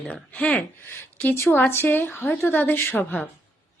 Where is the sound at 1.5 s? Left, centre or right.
Left.